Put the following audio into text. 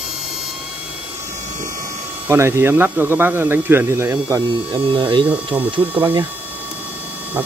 Con này thì em lắp cho các bác đánh thuyền thì là em cần em ấy cho một chút các bác nhé. Bác.